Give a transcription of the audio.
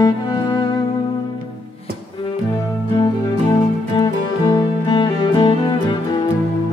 (no speech)